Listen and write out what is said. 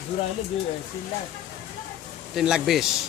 3 lakh 20।